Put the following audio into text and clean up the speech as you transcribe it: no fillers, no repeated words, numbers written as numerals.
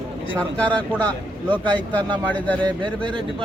ಸರ್ಕಾರ ಕೂಡ ಲೋಕಾಯುಕ್ತನ ಮಾಡಿದ್ದಾರೆ, ಬೇರೆ ಬೇರೆ.